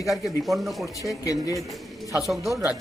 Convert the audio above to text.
অধিকারকে বিপন্ন করছে কেন্দ্রের শাসক দল, রাজ্য।